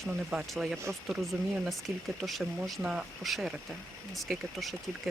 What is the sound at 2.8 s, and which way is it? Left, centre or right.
Speech, centre.